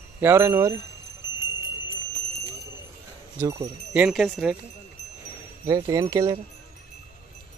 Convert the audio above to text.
ಯಾವ್ರ ನೀವು ರೀ? ಜೂಕೂರು. ಏನು ಕೆಲ್ಸ ರೇಟ್? ರೇಟ್ ಏನು ಕೇಳ್ಯಾರ?